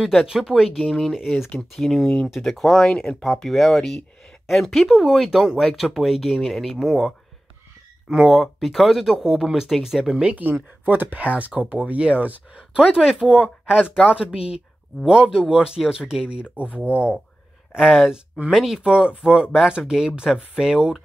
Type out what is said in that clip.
That AAA gaming is continuing to decline in popularity, and people really don't like AAA gaming anymore. More because of the horrible mistakes they've been making for the past couple of years. 2024 has got to be one of the worst years for gaming overall, as many for massive games have failed.